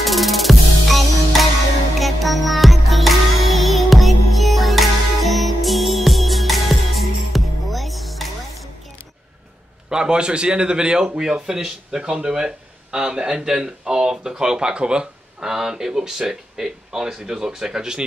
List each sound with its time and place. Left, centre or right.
0.0 s music: centre
9.8 s speech: centre